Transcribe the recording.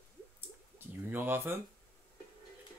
Die Junior-Waffe.